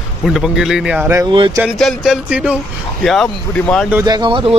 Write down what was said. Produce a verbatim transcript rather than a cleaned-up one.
मुंड पंगे लेने आ रहा है वो। चल चल चल सीनू, क्या डिमांड हो जाएगा हमारा।